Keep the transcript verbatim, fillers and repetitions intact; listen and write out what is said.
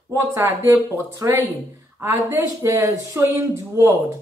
What are they portraying? Are they uh, showing the world?